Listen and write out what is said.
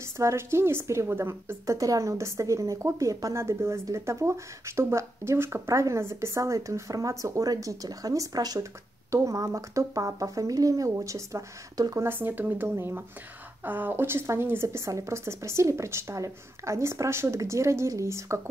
Свидетельство о рождении с переводом, с нотариально удостоверенной копией понадобилось для того, чтобы девушка правильно записала эту информацию о родителях. Они спрашивают, кто мама, кто папа, фамилия, имя, отчество, только у нас нету middle name. Отчество они не записали, просто спросили, прочитали. Они спрашивают, где родились, в каком